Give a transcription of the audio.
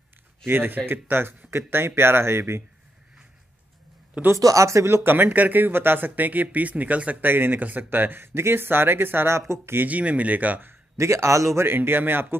ये देखिए कितना कितना ही प्यारा है ये भी। तो दोस्तों आप सभी लोग कमेंट करके भी बता सकते हैं कि ये पीस निकल सकता है कि नहीं निकल सकता है। देखिए सारा के सारा आपको केजी में मिलेगा। देखिए ऑल ओवर इंडिया में आपको।